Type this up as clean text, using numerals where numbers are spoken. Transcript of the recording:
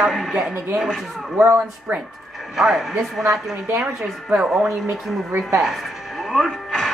You get in the game, which is Whirlin Sprint. Alright, this will not do any damage, but it will only make you move very fast.